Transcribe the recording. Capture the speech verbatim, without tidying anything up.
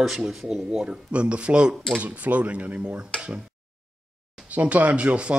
Partially full of water. Then the float wasn't floating anymore. So sometimes you'll find